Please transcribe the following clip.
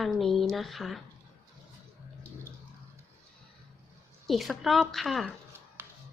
นี้นะคะ อีกสักรอบค่ะ